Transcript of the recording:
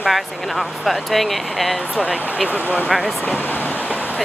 Embarrassing enough, but doing it here is like even more embarrassing.